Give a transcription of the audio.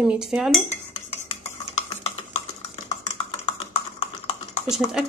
يتفاعلوا باش نتأكد.